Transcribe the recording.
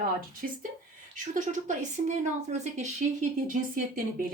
Ağacı çizdim. Şurada çocuklar isimlerin altına özellikle she, he diye cinsiyetlerini belirttim.